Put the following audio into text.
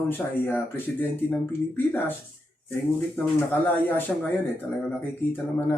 Siya ay presidente ng Pilipinas. Eh, ngunit nang nakalaya siya ngayon, eh, talagang nakikita naman.